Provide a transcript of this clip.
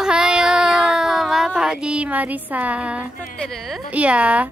Selamat pagi, Marisa. Iya.